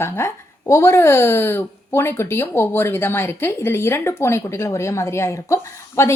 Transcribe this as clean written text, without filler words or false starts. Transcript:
ஒவ்வொரு பூனைக்குட்டியும் ஒவ்வொரு விதமாக இருக்குது. இதில் இரண்டு பூனைக்குட்டிகள் ஒரே மாதிரியாக இருக்கும். அப்போ அந்த